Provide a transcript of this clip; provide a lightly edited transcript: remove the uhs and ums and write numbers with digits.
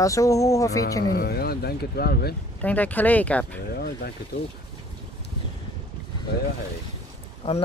Zo hoog of weet je nu niet? Ja, ik denk het wel, hè. Ik denk dat ik gelijk heb. Ja, ik denk het ook. Ja, hey.